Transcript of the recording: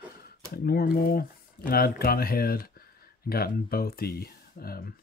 like normal. And I've gone ahead and gotten both the